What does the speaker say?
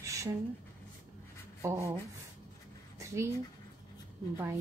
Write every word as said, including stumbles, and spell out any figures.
Of three by.